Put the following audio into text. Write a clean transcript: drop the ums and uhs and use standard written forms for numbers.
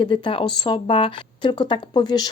Kiedy ta osoba tylko tak powierzchownie.